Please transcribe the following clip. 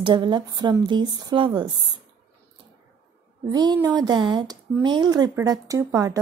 Develop from these flowers. We know that male reproductive part